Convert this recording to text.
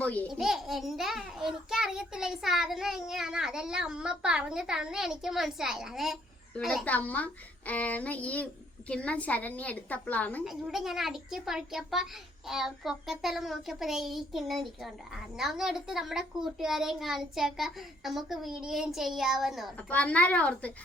ഇത് എനിക്കറിയത്തില്ല ഈ സാധനം എങ്ങനെയാണ്. അതെല്ലാം അമ്മ പറഞ്ഞു തന്നെ എനിക്ക് മനസ്സിലായില്ല. അതെ, ഇവിടുത്തെ അമ്മ ആണ് ഈ കിണ്ണം ശരണ്യ എടുത്തപ്പോഴാണ്. ഇവിടെ ഞാൻ അടുക്കി പറിക്കപ്പോ പൊക്കത്തെല്ലാം നോക്കിയപ്പോ ദേ ഈ കിണ്ണം ഇരിക്കുന്നുണ്ട്. അന്നാ ഒന്ന് എടുത്ത് നമ്മുടെ കൂട്ടുകാരെയും കാണിച്ചേക്കാം, നമുക്ക് വീഡിയോയും ചെയ്യാമെന്ന് ഓർത്തു. അപ്പൊ അന്നേരം ഓർത്ത്.